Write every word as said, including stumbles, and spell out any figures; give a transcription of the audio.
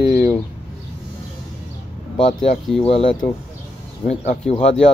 Bater aqui o eletro, aqui o radiador.